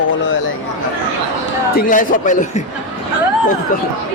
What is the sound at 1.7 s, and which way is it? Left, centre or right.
Speech, left.